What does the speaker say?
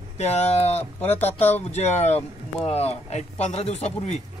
त्या परत आता जे एक 15 दिवसापूर्वी.